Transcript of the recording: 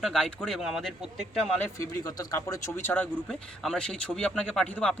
Guide করে এবং আমাদের প্রত্যেকটা মালের ফেব্রিক অর্থাৎ কাপড়ের ছবি ছাড়া গ্রুপে আমরা সেই ছবি আপনাকে পাঠিয়ে দেবো। আপনি।